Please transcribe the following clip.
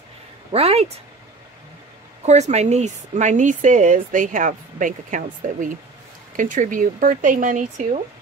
Right? Of course, my niece says they have bank accounts that we contribute birthday money to.